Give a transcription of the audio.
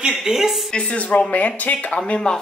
Look at this. This is romantic. I'm in my